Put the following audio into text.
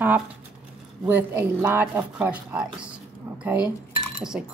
Topped with a lot of crushed ice, okay? It's a